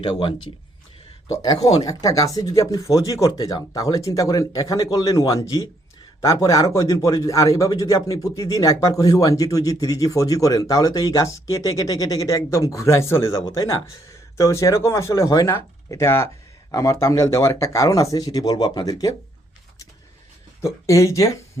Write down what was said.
এটা 1G। তো এখন একটা গাছে যদি আপনি 4G করতে যান, তাহলে চিন্তা করেন এখানে করলেন 1G, তারপরে আরও কয়েকদিন পরে আর এভাবে যদি আপনি প্রতিদিন একবার করে 1G 2G 3G 4G করেন, তাহলে তো এই গাছ কেটে কেটে কেটে কেটে একদম ঘুরায় চলে যাবো, তাই না? তো সেরকম আসলে হয় না। এটা আমার থাম্বনেল দেওয়ার একটা কারণ আছে, সেটি বলবো আপনাদেরকে। তো এই যে